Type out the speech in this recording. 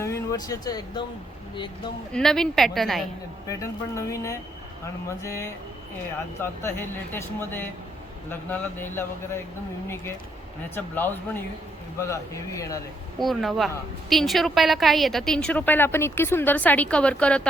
नवीन वर्षाचं एकदम एकदम नवीन पॅटर्न आहे. पॅटर्न पण नवीन आहे आणि म्हणजे हे आता आता हे लेटेस्ट मध्ये लग्नाला द्यायला वगैरे एकदम युनिक आहे. आणि ह्याचा ब्लाऊज पण बघा, हेवी येणार आहे. पूर्ण वा. 300 रुपयाला काय येतं? 300 रुपयाला आपण इतकी सुंदर साडी कव्हर करत.